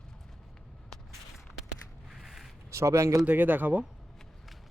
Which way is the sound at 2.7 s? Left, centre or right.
Right.